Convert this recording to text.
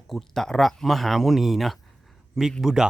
กุตระมหามุนีนะ Big Buddha.